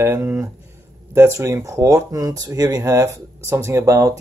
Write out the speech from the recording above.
Then that's really important. Here we have something about